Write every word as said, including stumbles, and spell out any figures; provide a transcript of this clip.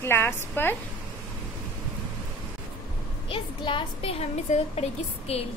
Glass पर। इस glass पे हमें ज़रूरत पड़ेगी स्केल।